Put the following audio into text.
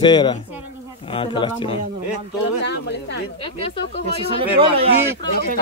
Era. Ah, qué lástima. Es que esos cogollos. Pero aquí.